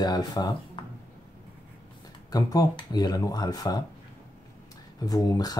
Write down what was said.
אלפא, גם פה יהיה לנו אלפא, והוא מחלק.